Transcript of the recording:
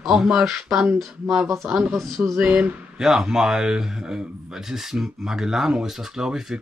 Auch mal spannend, mal was anderes zu sehen. Ja, mal, das ist Magellano ist das, glaube ich. Wir